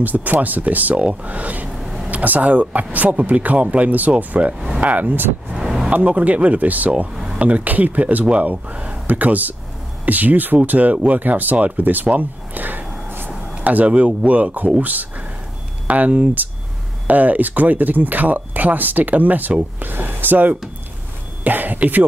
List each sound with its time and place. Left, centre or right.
0.0 s speech: right
1.8 s a sound: centre
2.0 s speech: right
5.5 s vehicle: centre
6.0 s speech: right
12.1 s a sound: right
13.7 s speech: right
19.8 s speech: right